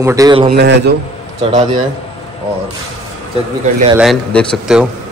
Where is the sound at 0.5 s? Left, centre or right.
Right.